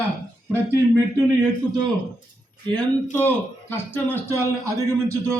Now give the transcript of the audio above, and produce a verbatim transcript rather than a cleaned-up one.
ప్రతి మెట్టుని ఎక్కుతూ, ఎంతో కష్ట నష్టాలను అధిగమించుతూ.